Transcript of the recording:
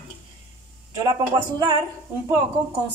Yo la pongo a sudar un poco con